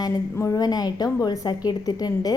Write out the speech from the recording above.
ഞാൻ മുഴുവനായിട്ടും ബോൾസാക്കി എടുത്തിട്ടുണ്ട്.